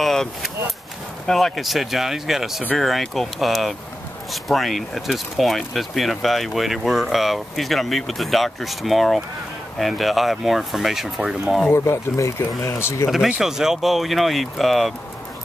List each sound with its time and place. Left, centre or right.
0.0 s speech: centre
11.7 s speech: left
12.4 s speech: left
13.4 s speech: centre